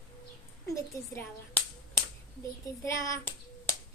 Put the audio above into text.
Biti zdrava. Biti zdrava.